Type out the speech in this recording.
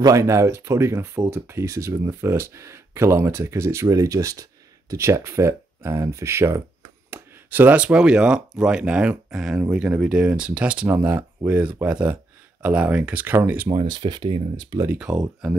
Right now, it's probably going to fall to pieces within the first kilometer because it's really just to check fit and for show. So that's where we are right now, and we're going to be doing some testing on that with weather allowing, because currently it's minus 15 and it's bloody cold, and